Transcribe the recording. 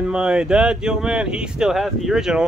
My dad, the old man, he still has the original.